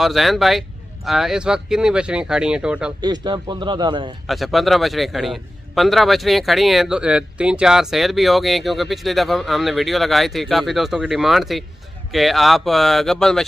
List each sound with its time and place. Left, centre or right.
0.0 s a man's voice: centre
3.0 s a man's voice: centre
4.3 s a man's voice: centre